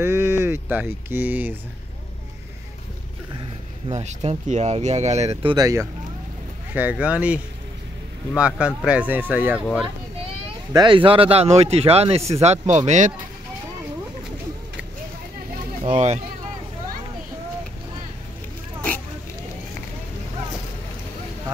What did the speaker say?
Eita riqueza. Bastante água. E a galera toda aí, ó. Chegando e marcando presença aí agora. 10 horas da noite já, nesse exato momento. Olha.